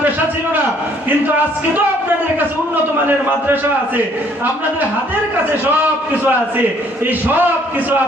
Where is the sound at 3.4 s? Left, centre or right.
Right.